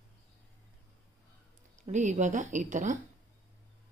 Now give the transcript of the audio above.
ನೋಡಿ, ಇವಾಗ ಈ ಥರ.